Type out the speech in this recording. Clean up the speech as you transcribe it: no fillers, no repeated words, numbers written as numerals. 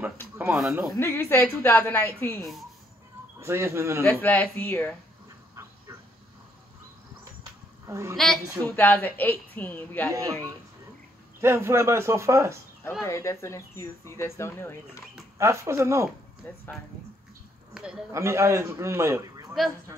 Come on, I know. Nigga, you said 2019. So yes, no. That's last year. Next. 2018, we got married. Damn, fly by so fast. Okay, that's an excuse. You just don't know it. Of course I know. That's fine. I mean, I remember you. Go.